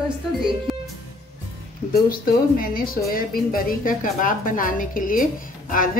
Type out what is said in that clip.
दोस्तों देखिए दोस्तों, मैंने सोयाबीन बड़ी का कबाब बनाने के लिए आधा